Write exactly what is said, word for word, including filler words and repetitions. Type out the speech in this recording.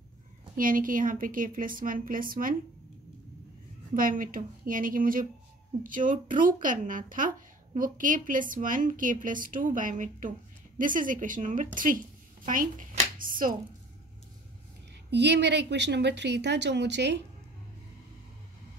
यानी कि यहाँ पे k plus one plus one by में टू, यानी कि मुझे जो ट्रू करना था वो k plus one k plus two by में two. This is equation number three. Fine. So ये मेरा equation number three था जो मुझे।